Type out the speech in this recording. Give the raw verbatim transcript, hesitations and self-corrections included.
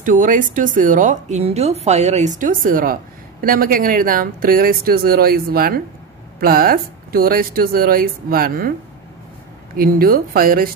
Two raise to zero into five raise to zero. ഇത് നമുക്ക് എങ്ങനെ എഴുതാം? Three raise to zero is one plus two raise to zero is one into five raise.